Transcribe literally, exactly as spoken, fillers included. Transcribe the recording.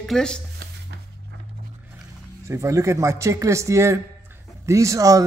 Checklist. So if I look at my checklist here, these are